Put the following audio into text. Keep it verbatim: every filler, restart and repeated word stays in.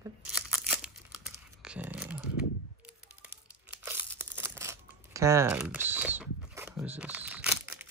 Okay. Cavs. Who's this?